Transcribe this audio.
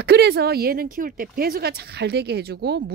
그래서 얘는 키울 때 배수가 잘 되게 해주고.